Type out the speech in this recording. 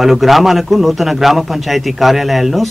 పలు గ్రామాలకు నూతన గ్రామ పంచాయతీ కార్యాలయాలను